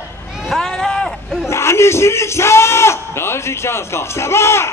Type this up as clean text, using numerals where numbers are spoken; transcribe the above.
帰れ。何しに来た。何しに来たんですか。貴様。